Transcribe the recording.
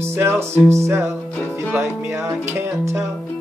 Sell, Susel, if you like me, I can't tell.